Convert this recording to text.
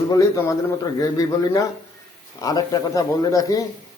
বলি, তোমাদের মতো গ্রেভি বলি না। আর একটা কথা বলে রাখি।